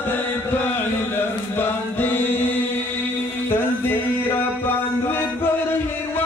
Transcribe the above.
دی په علم باندې. تل دې رپاند وي پر.